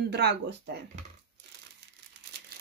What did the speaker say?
Dragoste.